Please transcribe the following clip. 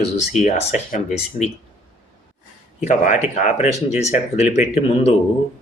చూసి అసహ్యం వేసింది. ఇక వాటికి ఆపరేషన్ చేశాక వదిలిపెట్టి ముందు.